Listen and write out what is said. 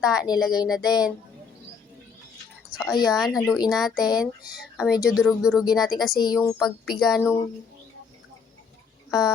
Nilagay na din. So, ayan, haluin natin. Medyo durug-durugin natin kasi yung pagpiga nung